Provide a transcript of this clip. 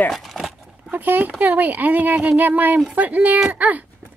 There. Okay, here, wait, I think I can get my foot in there.